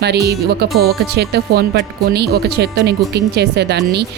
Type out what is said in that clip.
మరి ఒక చేత్తో ఫోన్ పట్టుకుని ఒక చేత్తో నేను కుకింగ్ చేసేదాన్ని.